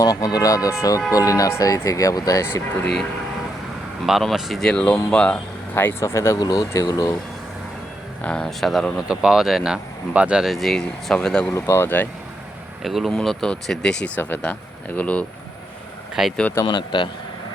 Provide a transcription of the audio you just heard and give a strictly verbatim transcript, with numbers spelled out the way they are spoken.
রহমতুল্লাহ। দর্শক, পল্লী নার্সারি থেকে আবু তাহের শিবপুরি। বারো মাসি যে লম্বা থাই সফেদাগুলো, যেগুলো সাধারণত পাওয়া যায় না বাজারে, যে সফেদাগুলো পাওয়া যায় এগুলো মূলত হচ্ছে দেশি সফেদা। এগুলো খাইতেও তেমন একটা।